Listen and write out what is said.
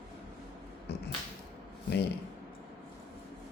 นี่